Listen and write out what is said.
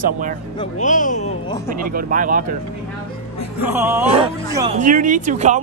Somewhere. Whoa! We need to go to my locker. Oh no! You need to come.